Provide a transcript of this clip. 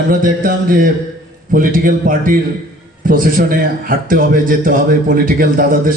আমরা দেখতাম যে পলিটিক্যাল পার্টির প্রসেশনে হাঁটতে হবে, যেতে হবে, পলিটিক্যাল দাদাদের।